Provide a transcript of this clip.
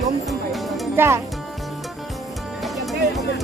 จ้า